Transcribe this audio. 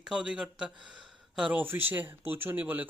শিক্ষা অধিকর্তা আর অফিসে পৌঁছনি বলে।